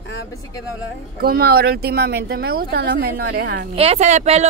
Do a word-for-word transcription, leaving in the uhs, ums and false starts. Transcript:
Ah, pensé que no hablabas español. Como ahora últimamente me gustan los menores a mí. Ese de pelo.